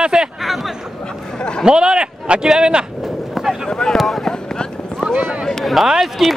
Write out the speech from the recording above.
せ。戻れ、諦めんな。ナイスキー。